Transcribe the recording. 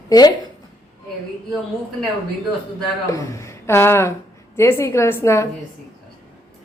હે? એ વિડીયો મૂક ને વિડીયો સુધારવા. હા, જય શ્રી કૃષ્ણ. જય શ્રી કૃષ્ણ.